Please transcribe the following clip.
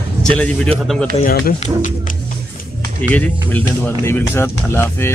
चलें जी, वीडियो ख़त्म करते हैं यहाँ पे। ठीक है जी, मिलते हैं दोबारा नई वीडियो के साथ। अल्लाह हाफिज़।